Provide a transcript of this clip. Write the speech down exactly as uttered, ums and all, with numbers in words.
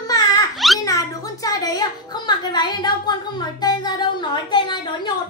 Mà nên là đứa con trai đấy không mặc cái váy này đâu, con không nói tên ra đâu, nói tên ai đó nhột.